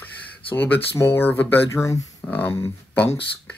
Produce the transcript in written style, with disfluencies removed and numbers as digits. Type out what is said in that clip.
It's a little bit smaller of a bedroom. Bunks.